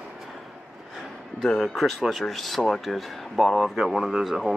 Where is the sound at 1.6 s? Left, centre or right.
Centre.